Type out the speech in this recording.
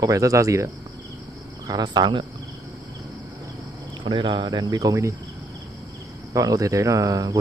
Có vẻ rất ra gì đấy, khá là sáng nữa. Còn đây là đèn bi cầu mini. Các bạn có thể thấy là.